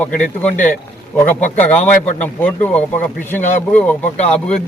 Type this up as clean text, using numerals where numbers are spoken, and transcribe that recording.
అక్కడ ఎత్తుకుంటే ఒక పక్క రామాయపట్నం పోర్టు, ఒక పక్క ఫిషింగ్ హార్బర్, ఒక పక్క అభివృద్ధి.